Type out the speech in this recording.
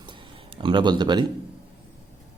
আমরা বলতে পারি।